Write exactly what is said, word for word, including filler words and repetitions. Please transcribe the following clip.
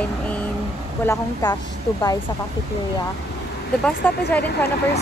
And wala akong cash to buy sa cafeteria. The bus stop is right in front of our